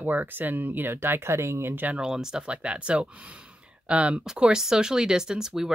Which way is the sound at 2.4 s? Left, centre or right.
Right.